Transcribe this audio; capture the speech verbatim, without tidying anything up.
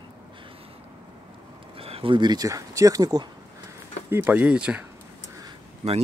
Выберите технику и поедете.